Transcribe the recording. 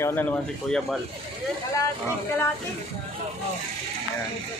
Na naman si Kuya Bal. Kalati, kalati. Ayan.